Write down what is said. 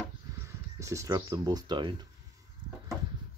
is to strap them both down.